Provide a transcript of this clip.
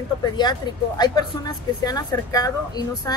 Pediátrico. Hay personas que se han acercado y nos han